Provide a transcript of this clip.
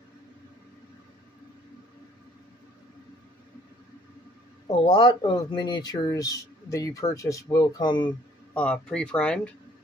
A lot of miniatures that you purchase will come pre-primed.